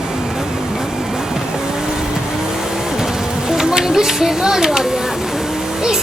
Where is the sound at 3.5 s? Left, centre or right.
Centre.